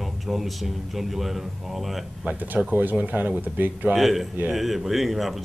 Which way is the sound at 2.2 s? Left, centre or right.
Right.